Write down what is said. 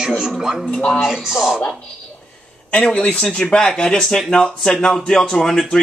Choose one more case. I saw that. Anyway, Leaf, since you're back, I just said no deal to 103.